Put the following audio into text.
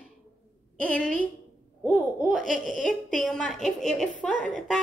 Ele tem uma. É fã, tá?